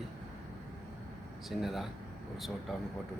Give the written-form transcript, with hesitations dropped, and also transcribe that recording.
சின்னதாக ஒரு சோட்டா ஒன்று போட்டு.